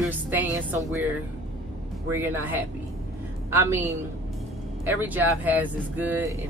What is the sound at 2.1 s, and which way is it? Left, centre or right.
A woman's voice, centre.